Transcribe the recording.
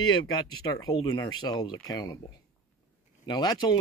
We have got to start holding ourselves accountable. Now, that's only